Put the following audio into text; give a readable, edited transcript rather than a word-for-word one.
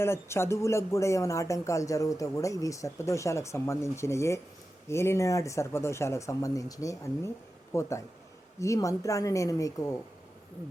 చదువులకు కూడా ఏమైనా ఆటంకాలు జరిగితే కూడా ఇవి సర్పదోషాలకు సంబంధించినయే, ఏలినాటి సర్పదోషాలకు సంబంధించినవి అన్నీ పోతాయి. ఈ మంత్రాన్ని నేను మీకు.